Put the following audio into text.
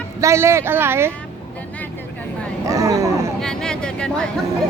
ได้เลขอะไร เดือนหน้าเจอกันใหม่ เออ งานหน้าเจอกันใหม่